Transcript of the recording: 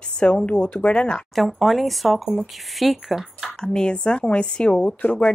Opção do outro guardanapo. Então, olhem só como que fica a mesa com esse outro guardanapo.